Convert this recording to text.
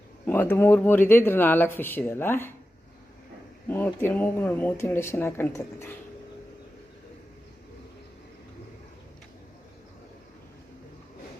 ಅದು ಮೂರು ಮೂರು ಇದೆ, ಇದ್ರ ನಾಲ್ಕು ಫಿಶ್ ಇದೆಲ್ಲ. ಮೂತಿ ಮೂಗು ನೋಡಿ, ಮೂತಿ ನೋಡಿ, ಚೆನ್ನಾಗಿ ಕಾಣ್ತದೆ.